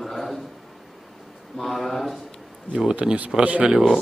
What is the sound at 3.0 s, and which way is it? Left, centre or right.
Speech, right.